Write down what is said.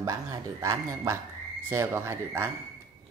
Bán 2,8 triệu nha các bạn, sale còn 2,8 triệu.